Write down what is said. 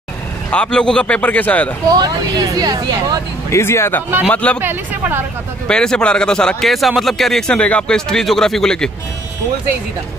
आप लोगों का पेपर कैसा आया था? बहुत इजी आया। बहुत इजी आया था, मतलब पहले से पढ़ा रखा था, पहले से पढ़ा रखा था सारा। कैसा, मतलब क्या रिएक्शन रहेगा आपका हिस्ट्री ज्योग्राफी को लेके? स्कूल से इजी था।